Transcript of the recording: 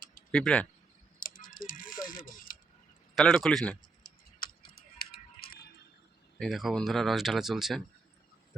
পিঁপড়ে, তাহলে ওটা খুলিস না। এই দেখো বন্ধুরা, রস ঢালা চলছে।